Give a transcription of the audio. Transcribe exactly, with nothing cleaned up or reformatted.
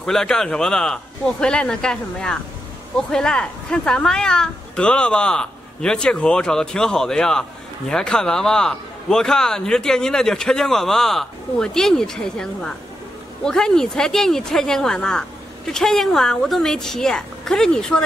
回来干什么呢？我回来能干什么呀？我回来看咱妈呀。得了吧，你这借口找的挺好的呀，你还看咱妈？我看你是惦记那点拆迁款吧？我惦记拆迁款，我看你才惦记拆迁款呢。这拆迁款我都没提，可是你说的。